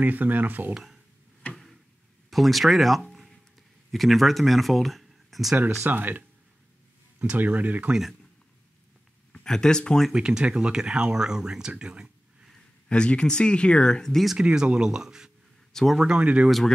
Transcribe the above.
The manifold. Pulling straight out, you can invert the manifold and set it aside until you're ready to clean it. At this point, we can take a look at how our O-rings are doing. As you can see here, these could use a little love. So what we're going to do is we're